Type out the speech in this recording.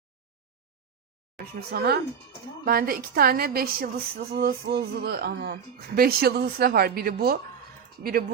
Şimdi sana. Bende iki tane 5 yıldızlı aman. 5 yıldızlı silah var. Biri bu. Biri bu.